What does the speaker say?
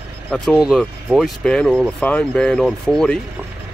That's all the voice band or all the phone band on 40.